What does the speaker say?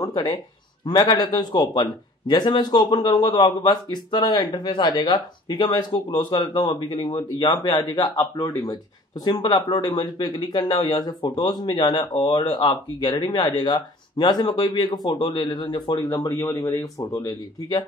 करें। मैं कर लेता हूँ इसको ओपन। जैसे मैं इसको ओपन करूंगा तो आपके पास इस तरह का इंटरफेस आ जाएगा, ठीक है। मैं इसको क्लोज कर देता हूँ अभी के लिए। यहाँ पे आ जाएगा अपलोड इमेज, तो simple upload image पे क्लिक करना है और यहाँ से फोटोज में जाना है और आपकी गैलरी में आ जाएगा। यहाँ से मैं कोई भी एक फोटो ले लेता हूँ, फॉर एग्जांपल ये वाली मैंने एक फोटो ले ली, ठीक है।